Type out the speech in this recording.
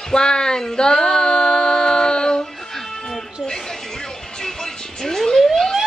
One, go! Just.